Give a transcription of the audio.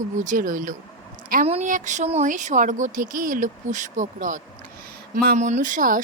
বুজে রইল। এমনই এক সময় স্বর্গ থেকে এলো পুষ্পক রথ। মা মনসা।